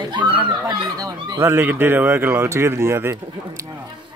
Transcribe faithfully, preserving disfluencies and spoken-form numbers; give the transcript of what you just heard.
လာလေကတဲ့ဝဲကလောတီးနေရတယ်။